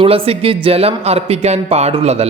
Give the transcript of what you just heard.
തുളസിക്ക് ജലം അർപ്പിക്കാൻ പാടുള്ളതല്ല.